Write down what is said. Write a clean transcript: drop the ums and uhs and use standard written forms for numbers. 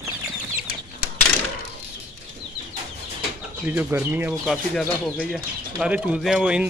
अभी जो गर्मी है वो काफ़ी ज़्यादा हो गई है। सारे चूज़े हैं वो इन।